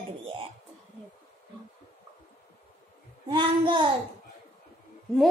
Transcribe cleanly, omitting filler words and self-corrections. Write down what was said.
रही है। रंग।